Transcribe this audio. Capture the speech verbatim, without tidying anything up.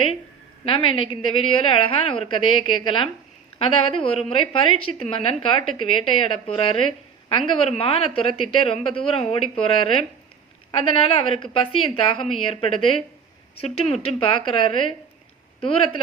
நாம் இன்னைக்கு இந்த வீடியோவில் அழகான ஒரு கதையை கேட்கலாம். அதாவது ஒரு முறை பரீட்சித் மன்னன் காட்டுக்கு வேட்டையாட போகிறாரு. அங்கே ஒரு மானை துரத்திட்டு ரொம்ப தூரம் ஓடி போகிறாரு. அதனால் அவருக்கு பசியும் தாகமும் ஏற்படுது. சுற்றுமுற்றும் பார்க்குறாரு. தூரத்தில்.